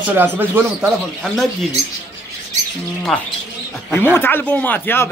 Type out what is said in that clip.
بس قولوا من طرف محمد ديدي. يموت على البومات يابا.